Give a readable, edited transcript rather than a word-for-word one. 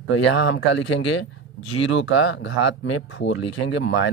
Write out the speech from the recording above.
तो यहाँ हम क्या लिखेंगे, 0 का घात में 4 लिखेंगे,